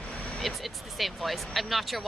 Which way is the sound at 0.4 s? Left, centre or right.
Centre.